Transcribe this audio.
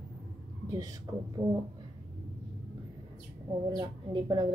Diyos ko po. O, wala. Hindi pa nag